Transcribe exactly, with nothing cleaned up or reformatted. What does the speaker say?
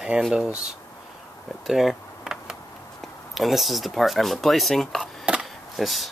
Handles right there. And this is the part I'm replacing. This.